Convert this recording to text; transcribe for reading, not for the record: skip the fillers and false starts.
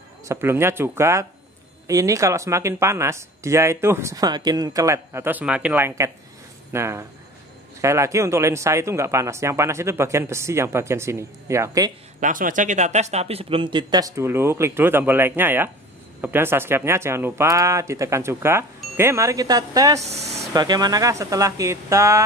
Sebelumnya juga ini kalau semakin panas dia itu semakin kelet atau semakin lengket. Nah, sekali lagi untuk lensa itu nggak panas. Yang panas itu bagian besi yang bagian sini. Ya, oke, langsung aja kita tes. Tapi sebelum dites dulu, klik dulu tombol like-nya ya. Kemudian subscribe-nya jangan lupa ditekan juga. Oke, mari kita tes bagaimanakah setelah kita